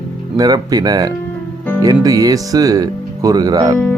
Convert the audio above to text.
நிரப்பின என்று இயேசு கூறுகிறார்.